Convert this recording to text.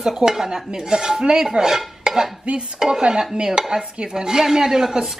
The coconut milk, the flavor that this coconut milk has given. Yeah, me I do like a.